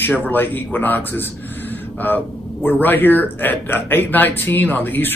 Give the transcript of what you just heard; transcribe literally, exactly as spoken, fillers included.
Chevrolet Equinoxes. Uh, we're right here at uh, eight nineteen on the Eastern.